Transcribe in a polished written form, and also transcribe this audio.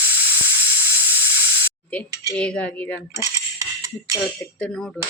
ಹೇಗಾಗಿದೆ ಅಂತ ಮುಚ್ಚಳ ತೆಗೆದು ನೋಡುವ.